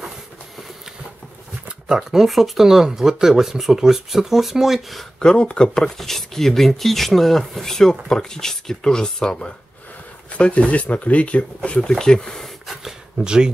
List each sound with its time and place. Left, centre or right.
1.9 s speech: centre
5.2 s speech: centre
10.3 s speech: left
11.9 s speech: centre
12.8 s speech: centre